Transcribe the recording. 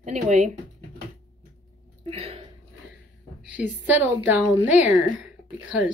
Anyway, she's settled down there because